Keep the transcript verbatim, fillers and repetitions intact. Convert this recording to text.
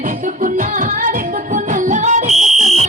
దిద్దుకున్నా దిద్దుకున్నల్లా దిద్దుకున్నా.